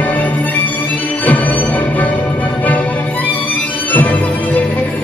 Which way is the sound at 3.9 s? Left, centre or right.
Left.